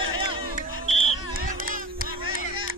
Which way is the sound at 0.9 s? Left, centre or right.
Right.